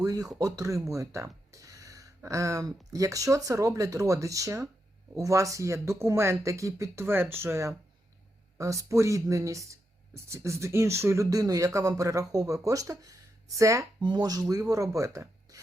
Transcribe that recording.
Ви їх отримуєте. Якщо це роблять родичі, у вас є документ, який підтверджує спорідненість з іншою людиною, яка вам перераховує кошти, це можливо робити.